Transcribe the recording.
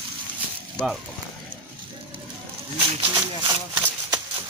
Bal.